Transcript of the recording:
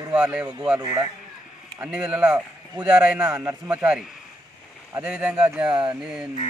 ఊరు వాళ్ళే ఒగ్గు వాళ్ళు కూడా అన్ని వేళలా పూజారైన నరసింహాచారి, అదేవిధంగా.